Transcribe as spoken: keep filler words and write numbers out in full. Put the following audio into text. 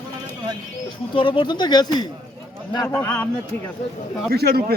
সতেরো পর্যন্ত গেছি। না, আপনার ঠিক আছে। বিশের উপরে।